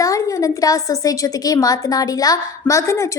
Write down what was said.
ದಾಳಿಯ ನಂತರ ಸೊಸೆ ಜೊತೆಗೆ ಮಾತನಾಡಿಲ್ಲ, ಮಗನ.